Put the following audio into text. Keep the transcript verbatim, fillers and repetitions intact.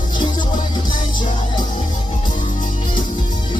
คิดจะไว้อยู่ในใจ